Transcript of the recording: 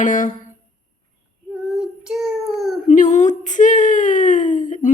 നൂച്ച്.